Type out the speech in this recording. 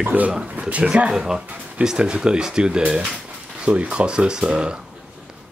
The tentacle, this tentacle is still there, so it causes.